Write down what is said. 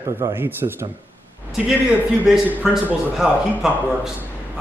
Of heat system. To give you a few basic principles of how a heat pump works,